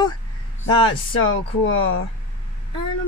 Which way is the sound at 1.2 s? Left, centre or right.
Left.